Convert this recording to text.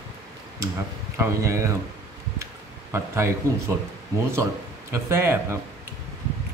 นี่ครับ ข้าวยังไงนะครับ ผัดไทยกุ้งสด หมูสด แซ่บๆ ครับ